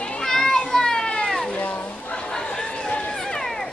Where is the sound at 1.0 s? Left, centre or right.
Left.